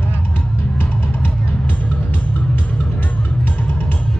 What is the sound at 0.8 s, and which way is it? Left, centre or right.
Music, left.